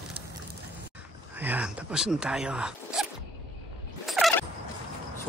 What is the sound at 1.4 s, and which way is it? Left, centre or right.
Speech, centre.